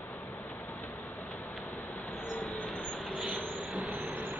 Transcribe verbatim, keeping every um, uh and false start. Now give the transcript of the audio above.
(no speech)